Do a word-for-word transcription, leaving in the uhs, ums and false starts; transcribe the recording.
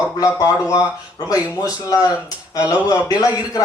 பவர்ஃபுல்லாக பாடுவான், ரொம்ப எமோஷ்னலாக லவ் அப்படியெல்லாம் இருக்கிற.